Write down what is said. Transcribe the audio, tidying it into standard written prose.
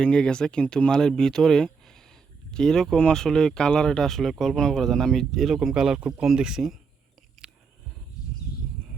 ভেঙে গেছে, কিন্তু মালের ভিতরে এরকম আসলে কালার, এটা আসলে কল্পনা করা যায় না। আমি এরকম কালার খুব কম দেখছি।